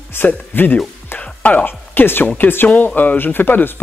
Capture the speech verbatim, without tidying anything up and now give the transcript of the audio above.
cette vidéo. Alors, question, question, euh, je ne fais pas de sport.